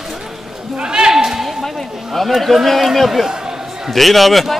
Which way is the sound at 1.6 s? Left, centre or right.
Centre.